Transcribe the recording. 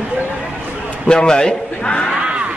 ញោមហើយ។